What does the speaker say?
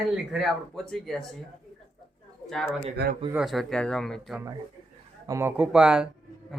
ઘરે આપણે પહોંચી ગયા છીએ. 4 વાગે ઘરે પૂગ્યો છો અત્યારે. જો મિત્રો, અમારે આમાં કુપાલ.